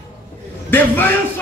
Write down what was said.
Des vaillants.